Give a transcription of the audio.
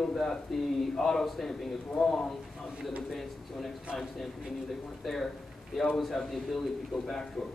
That the auto stamping is wrong, because it advanced it to an next timestamp and they knew they weren't there, they always have the ability to go back to a